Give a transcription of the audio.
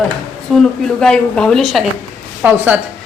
सोनू पिलू गाय घावले शाळेत पावसात.